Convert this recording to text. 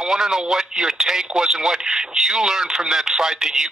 I want to know what your take was and what you learned from that fight that you